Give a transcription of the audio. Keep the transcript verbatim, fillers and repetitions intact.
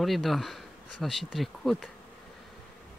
Florida s-a și trecut.